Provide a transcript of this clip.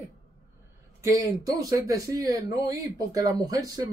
Que entonces decide no ir porque la mujer se